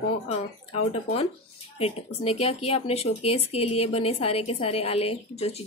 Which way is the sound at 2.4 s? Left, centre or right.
Left.